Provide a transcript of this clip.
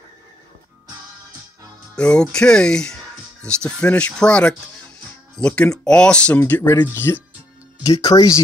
Okay, it's the finished product. Looking awesome. Get ready to get crazy.